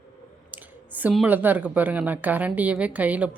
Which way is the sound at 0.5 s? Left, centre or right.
Centre.